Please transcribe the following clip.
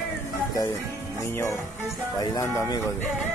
Está el niño bailando, amigos.